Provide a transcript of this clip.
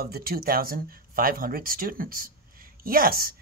Of the 2,500 students. Yes.